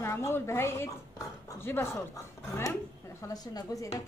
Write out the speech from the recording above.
معمول بهيئة جيبه شورت. تمام، خلاص شلنا الجزء ده.